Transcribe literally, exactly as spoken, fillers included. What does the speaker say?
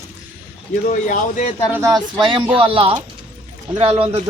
ಇದು ಯಾವುದೇ ಥರದ ಸ್ವಯಂಭೂ ಅಲ್ಲ. ಅಂದರೆ ಅಲ್ಲೊಂದು.